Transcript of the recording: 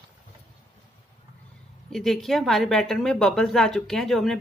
ये देखिए हमारे बैटर में बबल्स आ चुके हैं। जो हमने